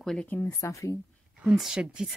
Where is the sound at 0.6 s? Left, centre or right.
Left.